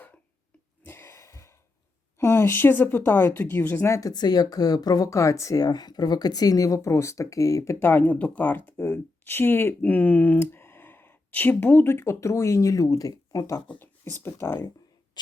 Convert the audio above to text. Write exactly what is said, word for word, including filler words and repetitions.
А, Ще запитаю тоді вже, знаєте, це як е, провокація, провокаційний вопрос такий, питання до карт. Е, Чи, м, чи будуть отруєні люди? Отак от і спитаю.